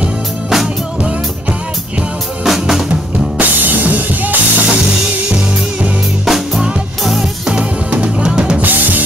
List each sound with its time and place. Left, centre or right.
2.4 s drum: centre
3.3 s drum kit: right
6.2 s music: centre
7.5 s music: right
8.5 s drum kit: right